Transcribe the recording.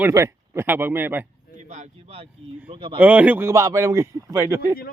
ไปหาบักแม่ไป พี่บ่าวคิดว่าขี่รถกระบะ เออนี่คือกระบะไปแล้วเมื่อกี้ไปด้วย ขี่ร